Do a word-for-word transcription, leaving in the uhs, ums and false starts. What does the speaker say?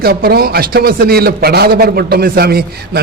அப்புறம் அஷ்டம சனியில் படாத பாடுபட்டோமே சாமி.